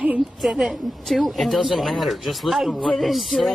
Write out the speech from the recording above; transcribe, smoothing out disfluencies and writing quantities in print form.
I didn't do anything. It doesn't matter. Just listen to what he said.